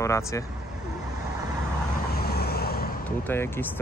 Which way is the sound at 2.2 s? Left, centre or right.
Left.